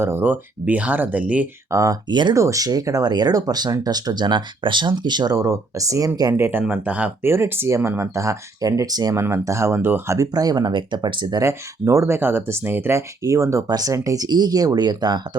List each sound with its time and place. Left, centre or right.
0.0 s speech: right
1.7 s speech: right
2.0 s speech: right
2.3 s speech: right
5.4 s speech: right
6.3 s speech: right
7.2 s speech: right
9.1 s speech: right
10.2 s speech: right
11.3 s speech: right
14.3 s speech: right